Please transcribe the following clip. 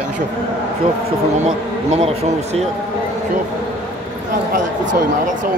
يعني شوف شوف شوف الممر شلون وسيع. شوف هذا تسوي معرض، سوي.